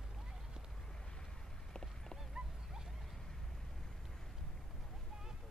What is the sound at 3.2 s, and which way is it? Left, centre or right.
Vehicle, centre.